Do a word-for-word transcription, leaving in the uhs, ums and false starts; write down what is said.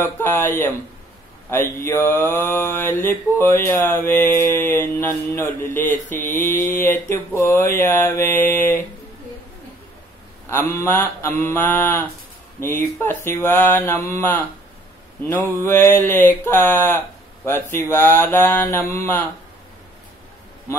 ఖాయం. అయ్యో వెళ్ళిపోయావే, నన్ను వదిలేసి ఎటుపోయావే. అమ్మ అమ్మ నీ పసివానమ్మ, నువ్వే లేక పసివారానమ్మ.